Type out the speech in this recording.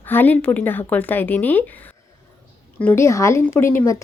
ಹಾಲಿನ ಪುಡಿನ ಹಾಕ್ಕೊಳ್ತಾ ಇದ್ದೀನಿ. ನೋಡಿ, ಹಾಲಿನ ಪುಡಿ ನಿಮ್ಮ ಹತ್ರ.